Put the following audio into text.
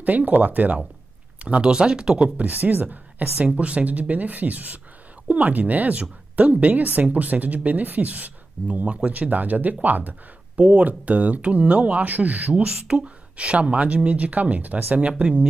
Tem colateral. Na dosagem que teu corpo precisa, é 100% de benefícios. O magnésio também é 100% de benefícios, numa quantidade adequada. Portanto, não acho justo chamar de medicamento. Tá? Essa é a minha primeira.